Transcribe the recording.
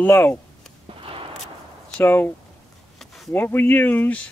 Low. So what we use